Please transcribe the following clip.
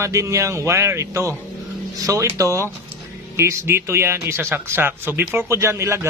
Din yung wire ito. So ito is dito yan isasaksak. So before ko dyan ilagay,